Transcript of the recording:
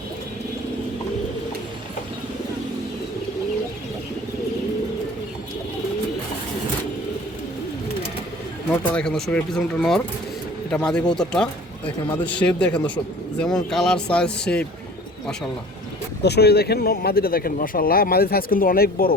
নরটা দেখেন দর্শক, এর পিছনটা নর, এটা মাদি কবুতরটা দেখেন, মাদির শেপ দেখেন দর্শক, যেমন colour size shape মাশাআল্লাহ। দর্শক এই দেখেন মাদিটা দেখেন মাশাআল্লাহ, মাদির সাইজ কিন্তু অনেক বড়।